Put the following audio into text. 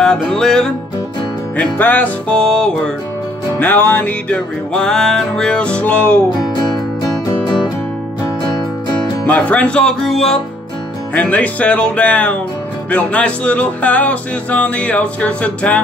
I've been living and fast forward. Now I need to rewind real slow. My friends all grew up and they settled down, built nice little houses on the outskirts of town.